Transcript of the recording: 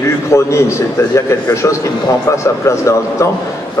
L'uchronie, c'est-à-dire quelque chose qui ne prend pas sa place dans le temps.